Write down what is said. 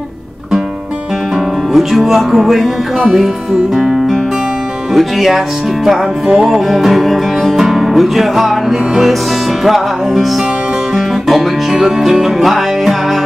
Would you walk away and call me a fool? Would you ask if I'm for real? Would you hardly with surprise the moment you looked into my eyes?